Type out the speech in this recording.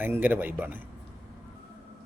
ഭയങ്കര വൈബാണ്.